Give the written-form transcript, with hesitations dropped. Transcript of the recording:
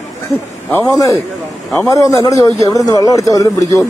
അവന്മാര് വന്ന് എന്നോട് ചോദിക്കുക, എവിടെ നിന്ന് വെള്ളം അടിച്ചാൽ അവരും പിടിക്കുമോ?